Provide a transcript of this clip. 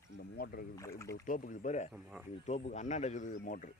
இந்த மோட்ரு இருக்குது, இந்த தோப்புக்கு பாரு, இது தோப்புக்கு அண்ணாண்ட இருக்குது மோட்ரு.